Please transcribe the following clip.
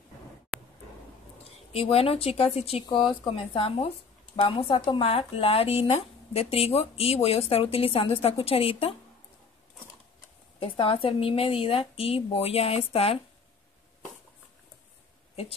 Y bueno, chicas y chicos, comenzamos. Vamos a tomar la harina de trigo y voy a estar utilizando esta cucharita. Esta va a ser mi medida y voy a estar echando.